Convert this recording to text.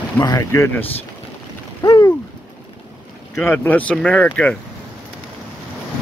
My goodness. Whew. God bless America.